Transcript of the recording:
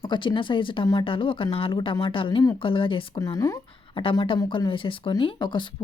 ఒక చిన్న సైజు టమాటాలు ఒక 4 టమాటాలని ముక్కలుగా చేసుకున్నాను. ఆ టమాటా ముక్కలను వేసేసుకొని ఒక స్పూన్.